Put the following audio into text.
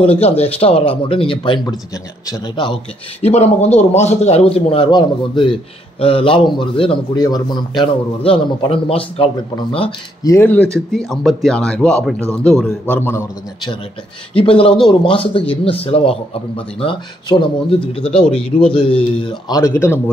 உங்களுக்கு அந்த எக்ஸ்ட்ரா வர்ற அமௌண்ட்டை நீங்கள் பயன்படுத்திக்கங்க. சரி, ரைட்டா? ஓகே. இப்போ நமக்கு வந்து ஒரு மாதத்துக்கு 63,000 ரூபா நமக்கு வந்து லாபம் வருது, நமக்குரிய வருமானம் டேர்ன் ஓவர் வருது. அதை நம்ம 12 மாதத்துக்கு கால்குலேட் பண்ணோம்னா 7,56,000 ரூபா அப்படின்றது வந்து ஒரு வருமானம் வருதுங்க. சரி, ரைட்டு. இப்போ இதில் வந்து ஒரு மாதத்துக்கு என்ன செலவாகும் அப்படின்னு பார்த்தீங்கன்னா, ஸோ நம்ம வந்து கிட்டத்தட்ட ஒரு 20 ஆடு கிட்ட நம்ம